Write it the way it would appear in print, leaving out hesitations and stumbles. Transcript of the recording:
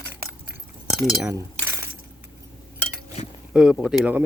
นี่อีกอัน เออ ปกติเราก็ไม่